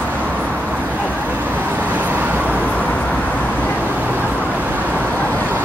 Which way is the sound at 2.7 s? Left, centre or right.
Left.